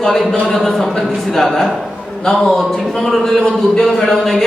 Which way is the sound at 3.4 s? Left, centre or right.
Centre.